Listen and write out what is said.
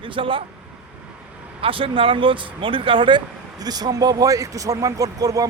ইনশাল্লাহ আসেন নারায়ণগঞ্জ মনির কারহাটে, যদি সম্ভব হয় একটু সম্মান করবো।